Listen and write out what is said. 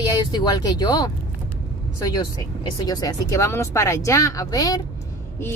Ella es igual que yo. Eso yo sé, eso yo sé. Así que vámonos para allá a ver.